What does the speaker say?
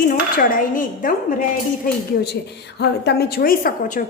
ચડાઈને એકદમ રેડી થઈ ગયો છે. હવે તમે જોઈ શકો છો.